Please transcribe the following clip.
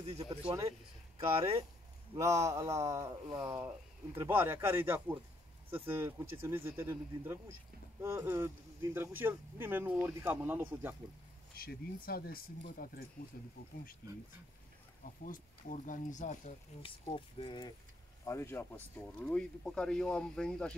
De persoane care, la întrebarea care e de acord să se concesioneze terenul din Drăguș, Drăgușel, nimeni nu a ridicat mâna, nu a fost de acord. Ședința de sâmbătă trecută, după cum știți, a fost organizată în scop de alegerea păstorului, după care eu am venit la